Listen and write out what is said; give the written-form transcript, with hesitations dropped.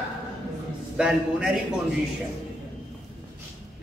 Pulmonary congestion.